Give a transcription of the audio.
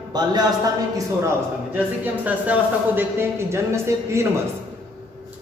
बाल्यावस्था में, किशोरावस्था में। जैसे कि हम शैशवावस्था को देखते हैं कि जन्म से 3 वर्ष।